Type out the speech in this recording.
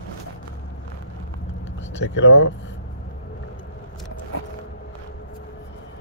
Let's take it off.